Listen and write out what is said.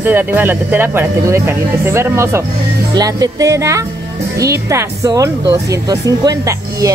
De arriba de la tetera para que dure caliente. Se ve hermoso. La tetera y tazón 250 y